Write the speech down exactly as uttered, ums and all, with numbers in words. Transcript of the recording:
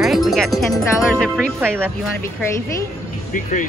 All right, we got ten dollars of free play left. You wanna be crazy? Be crazy.